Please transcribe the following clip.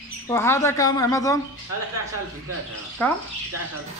وهذا كم امازون؟ هذا 11000 انتهى. كم؟ 11000.